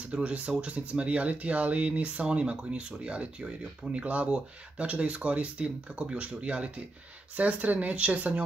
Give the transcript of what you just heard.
Se druži sa učesnicima realitija, ali ni sa onima koji nisu u realitiju, jer joj puni glavu da će da iskoristi kako bi ušli u reality. Sestre neće sa njom.